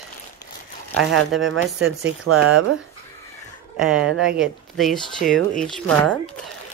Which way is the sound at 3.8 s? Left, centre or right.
Centre.